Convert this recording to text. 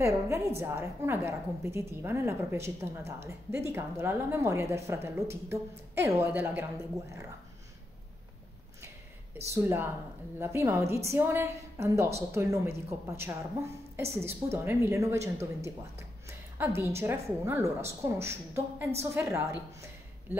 Per organizzare una gara competitiva nella propria città natale, dedicandola alla memoria del fratello Tito, eroe della Grande Guerra. Sulla prima edizione andò sotto il nome di Coppa Cervo e si disputò nel 1924. A vincere fu un allora sconosciuto Enzo Ferrari.